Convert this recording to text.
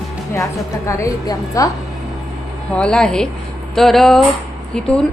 हे अशा प्रकारे इथे आमचा हॉल आहे. तर इथून.